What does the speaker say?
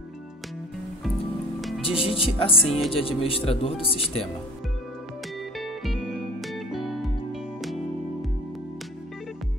Digite a senha de administrador do sistema.